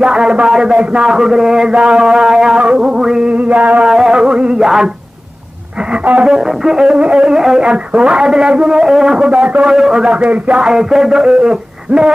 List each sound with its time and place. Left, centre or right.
0.0 s speech: centre
3.3 s a man's voice: right
3.8 s speech: centre
6.2 s speech: centre
7.6 s a man's voice: right
9.8 s a man's voice: centre
10.6 s speech: centre